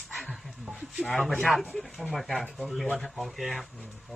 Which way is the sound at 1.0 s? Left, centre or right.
Centre.